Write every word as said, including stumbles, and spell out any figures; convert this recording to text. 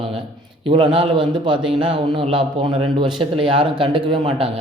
இவ்வளோ நாள் வந்து பார்த்திங்கன்னா ஒன்றும் இல்லை, போன ரெண்டு வருஷத்தில் யாரும் கண்டுக்கவே மாட்டாங்க.